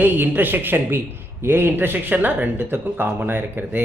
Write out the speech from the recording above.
Intersection B. A இன்டர்செக்ஷன்னா ரெண்டுத்துக்கும் காமனாக இருக்கிறது.